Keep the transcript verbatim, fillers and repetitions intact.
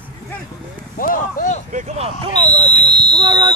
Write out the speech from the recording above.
Ball, ball. Come on, come on, Roger. Come on, Roger.